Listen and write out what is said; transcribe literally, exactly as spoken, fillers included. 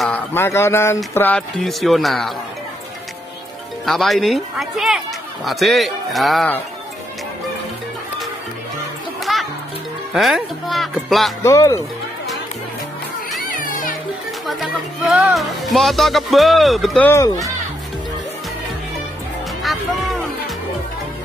Makanan tradisional. Apa ini? Wajik. Wajik. Ya. Geplak. Eh? Geplak. Geplak, betul. Moto kebo. Moto kebo, betul. Apem.